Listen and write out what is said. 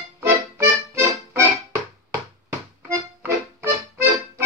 (no speech)